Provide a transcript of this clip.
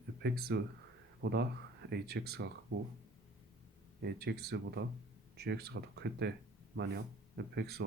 Fx보다 hx가 크고 hx보다 gx가 더 클 때 만약 fx.